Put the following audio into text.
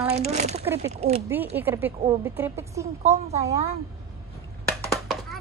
Lain dulu itu keripik ubi, keripik singkong sayang.